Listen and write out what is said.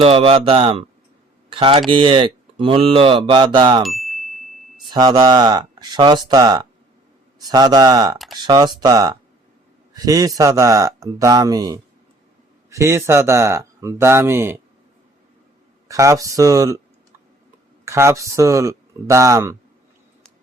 বা দাম। খাগিয়েক মূল্য বা দাম। সাদা সস্তা, সাদা সস্তা। ফি সাদা দামি, ফি সাদা দামি। খাপসুল, খাপসুল দাম।